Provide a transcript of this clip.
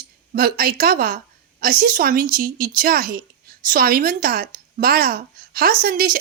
ऐकावा अशी स्वामींची इच्छा आहे. स्वामी म्हणतात, बाळा, हा संदेश.